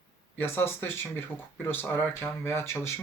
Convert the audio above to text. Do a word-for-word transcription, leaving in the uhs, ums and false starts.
Yasal staj için bir hukuk bürosu ararken veya çalışma.